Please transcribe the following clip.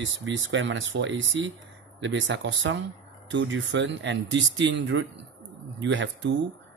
Is b square minus 4ac lebih besar kosong, two different and distinct root. You have two.